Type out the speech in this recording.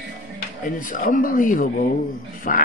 And it's unbelievable.